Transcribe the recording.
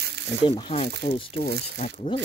And then behind closed doors, like, really?